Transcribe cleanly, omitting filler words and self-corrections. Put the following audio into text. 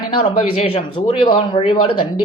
ரொம்ப விசேஷம். சூரிய பகவான் வழிபாடு கண்டிப்பாக.